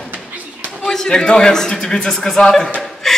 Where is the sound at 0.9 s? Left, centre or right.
Centre.